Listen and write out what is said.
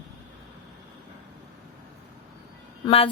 মাছ।